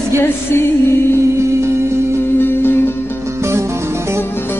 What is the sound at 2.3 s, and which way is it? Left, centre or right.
Music, left.